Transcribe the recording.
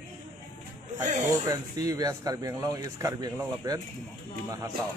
High Court pensi West Karbi Anglong, East Karbi Anglong lapen Dima Hasao.